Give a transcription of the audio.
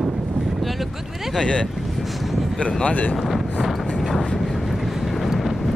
Do I look good with it? Oh, yeah. Better than I do.